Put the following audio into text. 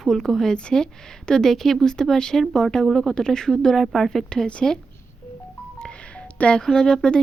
ফুলকো হয়েছে। তো দেখেই বুঝতে পারছেন পরোটাগুলো কতটা সুন্দর আর পারফেক্ট হয়েছে। তো এখন আমি আপনাদের